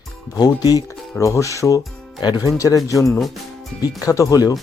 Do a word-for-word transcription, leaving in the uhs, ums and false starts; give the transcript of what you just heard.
ভৌতিক, রহস্য, অ্যাডভেঞ্চারের জন্য বিখ্যাত হলেও।